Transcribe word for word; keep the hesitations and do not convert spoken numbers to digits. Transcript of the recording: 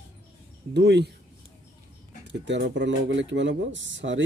দুই। তেৰৰ পৰা ন গ'লে কিমান হ'ব? চাৰি।